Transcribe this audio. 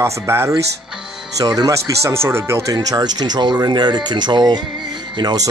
Off of batteries. So there must be some sort of built-in charge controller in there to control, you know, so.